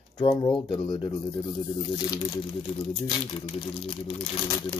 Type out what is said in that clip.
Drum roll.